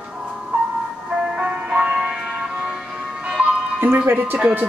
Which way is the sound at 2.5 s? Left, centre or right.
Centre.